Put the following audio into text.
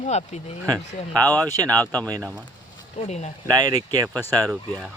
હું આપી દે એવું છે એમ. ભાવ આવશે ને આવતા મહિનામાં. તોડી નાખે. ડાયરેક્ટ કે 50 રૂપિયા.